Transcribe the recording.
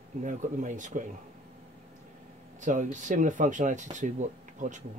Now I've got the main screen. So similar functionality to what Departure